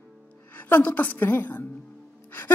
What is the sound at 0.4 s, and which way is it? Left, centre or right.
A woman's voice, left.